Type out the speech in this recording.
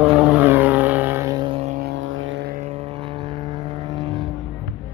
(no speech)